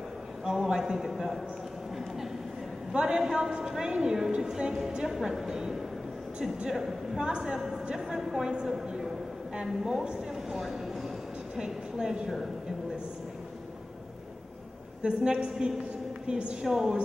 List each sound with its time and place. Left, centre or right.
0.5 s a man's voice: centre
2.9 s a man's voice: right
15.0 s a woman's voice: centre
16.6 s a woman's voice: centre